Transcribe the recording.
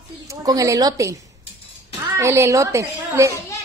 Con el elote. El elote.